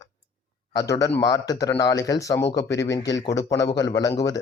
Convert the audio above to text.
அத்துடன் மாற்றுத்திறனாளிகள் சமூக பிரிவின் கீழ் கொடுப்பனவுகள் வழங்குவது.